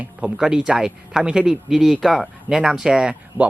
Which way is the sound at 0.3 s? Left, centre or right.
Centre.